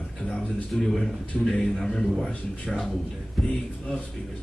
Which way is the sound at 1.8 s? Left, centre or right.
Centre.